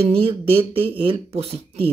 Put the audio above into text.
Venir desde el positivo.